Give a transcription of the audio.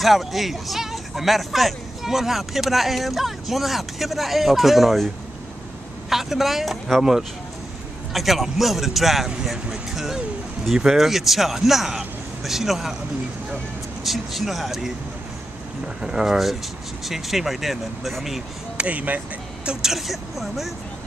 How it is. And matter of fact, you wanna know how pimpin' I am? You wanna know how pimpin' I am? How pimpin' are you? How pimpin' I am? How much? I got my mother to drive me everywhere, cuz. Do you pay her? Free of charge. Nah. But she know how, I mean, she know how it is. All right. She ain't right there, nothing. But I mean, hey, man, don't turn the camera on, man.